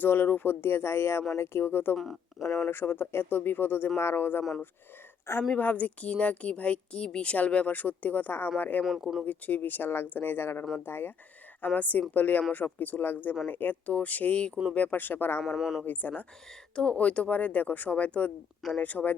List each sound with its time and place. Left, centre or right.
0.0 s speech: left
5.5 s a woman's voice: left
8.8 s speech: centre
9.2 s speech: left
11.6 s a woman's voice: left
15.5 s speech: centre
15.9 s speech: left
16.7 s a woman's voice: centre